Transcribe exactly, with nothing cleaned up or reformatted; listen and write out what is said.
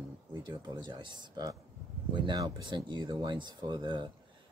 We do apologize, but we now present you the wines for the.